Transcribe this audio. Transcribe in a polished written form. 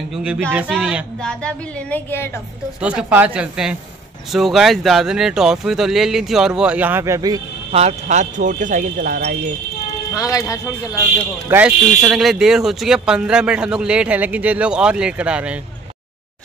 क्योंकि अभी ड्रेस ही नहीं है। दादा भी लेने गया टॉफी, तो उसके पास चलते हैं। सो गाइस दादा ने टॉफी तो ले ली थी और वो यहाँ पे अभी हाथ छोड़ के साइकिल चला रहा है ये। हाँ गाइस हाथ छोड़ के चला रहा है। देखो गाइस ट्यूशन के लिए देर हो चुकी है, 15 मिनट हम लोग लेट है, लेकिन ये लोग और लेट करा रहे हैं।